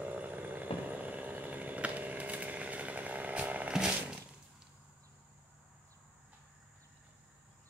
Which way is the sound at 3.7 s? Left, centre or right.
Centre.